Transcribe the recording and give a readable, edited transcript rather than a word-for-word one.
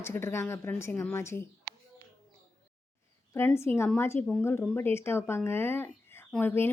வச்சுக்கிட்டு இருக்காங்க ஃப்ரெண்ட்ஸ் எங்கள் அம்மாச்சி. ஃப்ரெண்ட்ஸ், எங்கள் அம்மாச்சி பொங்கல் ரொம்ப டேஸ்ட்டாக வைப்பாங்க. உங்களுக்கு வேணும்.